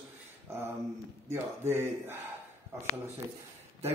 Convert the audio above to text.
Yeah, how shall I say it? They